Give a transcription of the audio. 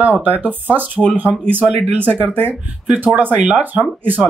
होता है तो फर्स्ट होल हम इस वाली ड्रिल से करते हैं, फिर थोड़ा सा इलाज हम इस वाले।